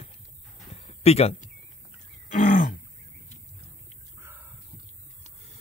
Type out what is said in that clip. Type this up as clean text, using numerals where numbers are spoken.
Pican.